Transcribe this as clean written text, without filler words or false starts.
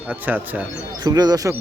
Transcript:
আচ্ছা আচ্ছা, সুপ্রিয় দর্শক।